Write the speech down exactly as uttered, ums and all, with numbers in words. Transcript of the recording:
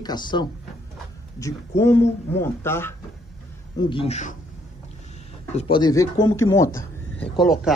Explicação de como montar um guincho. Vocês podem ver como que monta. É colocar.